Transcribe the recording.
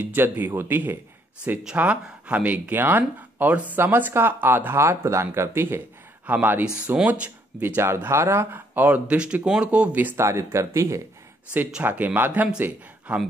इज्जत भी होती है। शिक्षा हमें ज्ञान और समझ का आधार प्रदान करती है, हमारी सोच, विचारधारा और दृष्टिकोण को विस्तारित करती है। शिक्षा के माध्यम से हम।